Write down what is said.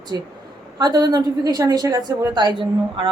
হয়তো ওদের নোটিফিকেশান এসে গেছে বলে তাই জন্য। আর।